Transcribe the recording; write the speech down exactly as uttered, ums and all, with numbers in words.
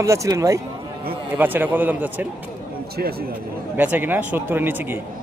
দাম যাচ্ছিলেন ভাই? এই বাচ্চাটা কত দাম যাচ্ছেন? ছিয়াশি। বেচা কিনা সত্তরের নিচে কি?